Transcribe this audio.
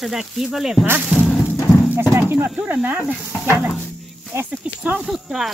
Essa daqui vou levar. Essa daqui não atura nada. Essa aqui solta o talo.